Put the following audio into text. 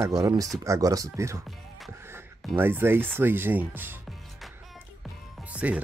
Agora superou. Mas é isso aí, gente. Será?